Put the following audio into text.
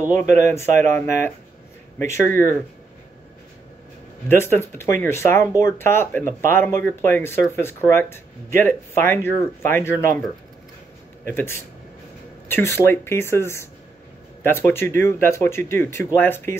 A little bit of insight on that. Make sure your distance between your soundboard top and the bottom of your playing surface correct. Get it. Find your number. If it's two slate pieces, that's what you do. That's what you do. Two glass pieces.